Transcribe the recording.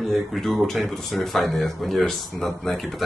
Jakąś drugą część, bo to w sumie fajne jest, bo nie wiesz, na jakie pytanie.